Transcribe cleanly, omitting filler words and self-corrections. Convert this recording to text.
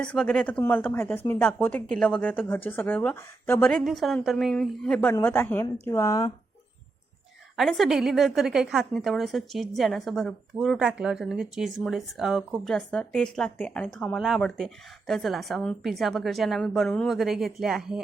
वगैरे आता तुम्हाला तर माहिती आहे, मी दाखवते केलं वगैरे तर घरचे सगळे. तर बरेच दिवसानंतर मी हे बनवत आहे किंवा आणि असं डेली वेअर करी काही खात नाही, त्यामुळे असं चीज जे आहे ना असं भरपूर टाकलं, कारण की चीजमुळेच खूप जास्त टेस्ट लागते आणि तो आम्हाला आवडते. तर चला, असं मग पिझ्झा वगैरे ज्यांना मी बनवून वगैरे घेतले आहे.